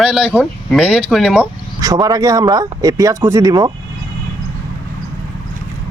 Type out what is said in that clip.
এলা এখন ম্যারিনেট করে নিমো। সবার আগে হামরা এই পিঁয়াজ কুচি দিমো।